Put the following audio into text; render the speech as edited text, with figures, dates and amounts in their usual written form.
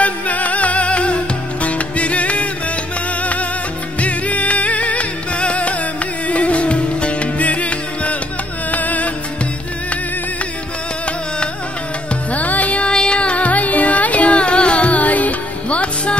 Biri Mehmet, biri Memiş, biri Mehmet, biri Mehmet. Ay ay ay ay ay.